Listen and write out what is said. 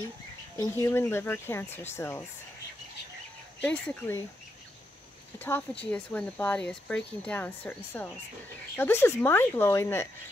In human liver cancer cells. Basically, autophagy is when the body is breaking down certain cells. Now this is mind-blowing that